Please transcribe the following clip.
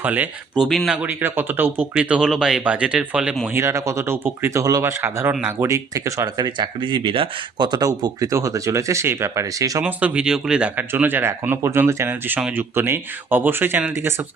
ফলে প্রবীণ নাগরিকরা কতটা উপকৃত হলো বা এই বাজেটের ফলে মহিলারা কতটা উপকৃত হলো বা সাধারণ নাগরিক থেকে সরকারি চাকরিজীবীরা কতটা উপকৃত হতে চলেছে সেই ব্যাপারে। সেই সমস্ত ভিডিওগুলি দেখার জন্য যারা এখনও পর্যন্ত চ্যানেলটির সঙ্গে যুক্ত নেই, অবশ্যই চ্যানেলটিকে সাবস্ক্রাইব।